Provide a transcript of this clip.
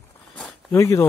여기도.